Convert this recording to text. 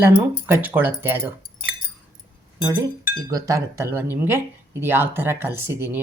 ಎಲ್ಲನೂ ಕಚ್ಕೊಳ್ಳುತ್ತೆ ಅದು. ನೋಡಿ, ಈಗ ಗೊತ್ತಾಗುತ್ತಲ್ವ ನಿಮಗೆ ಇದು ಯಾವ ಥರ ಕಲಸಿದ್ದೀನಿ.